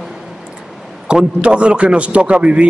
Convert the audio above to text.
Con todo lo que nos toca vivir.